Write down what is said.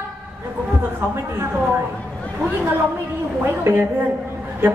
แล้วกูพูดกับเขาไม่ดีตรงไหน กูยิ่งอารมณ์ไม่ดีหวยก็ เป็นไงเพื่อน